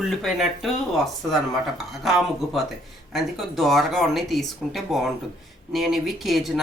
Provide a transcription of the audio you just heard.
కుళ్ళిపోయినట్టు వస్తుంది అనమాట, బాగా ముగ్గిపోతాయి. అందుకే దోరగా ఉన్నాయి తీసుకుంటే బాగుంటుంది. నేను ఇవి కేజీ.